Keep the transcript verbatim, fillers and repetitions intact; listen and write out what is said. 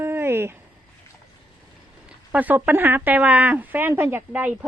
ย ประสบปัญหาแต่ว่าแฟนเพิ่นอยากได้